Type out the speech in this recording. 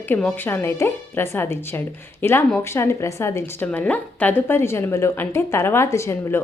మోక్షాన్ని అయితే ప్రసాదించాడు. ఇలా మోక్షాన్ని ప్రసాదించడం వల్ల తదుపరి జన్మలో అంటే తర్వాత జన్మలో.